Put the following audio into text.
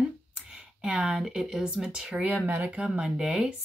And it is Materia Medica Monday.